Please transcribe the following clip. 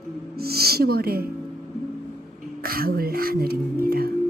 10월의 가을 하늘입니다.